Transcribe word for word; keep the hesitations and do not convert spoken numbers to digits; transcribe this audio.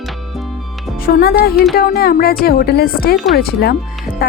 সোনাদা hill টাউনে আমরা যে হোটেলে স্টে করেছিলাম, তার।